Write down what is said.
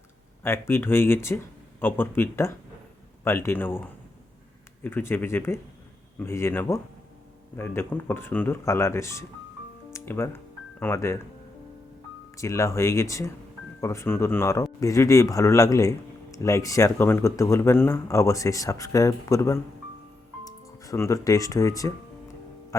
এক পিঠ হয়ে গেছে, অপর পিঠটা পাল্টে নেব। একটু চেপে চেপে ভেজে নেব। দেখুন কত সুন্দর কালার এসছে। এবার আমাদের চিল্লা হয়ে গেছে, কত সুন্দর নরম। ভিডিওটি ভালো লাগলে like, share, comment করতে ভুলবেন না। অবশ্যই সাবস্ক্রাইব করবেন। খুব সুন্দর টেস্ট হয়েছে।